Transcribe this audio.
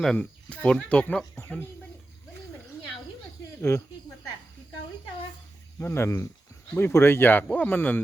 นั่นฝนตกเนาะ มัน วันนี้มันยาวที่มาซื้อ เออ พริกมาตัดคือเก่าที่เจ้าอะ มันนั่น บ่มีผู้ใดอยากบ่ มันนั่น